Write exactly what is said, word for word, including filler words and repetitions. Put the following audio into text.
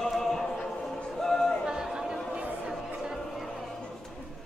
Uh, I don't think so. He's not here though.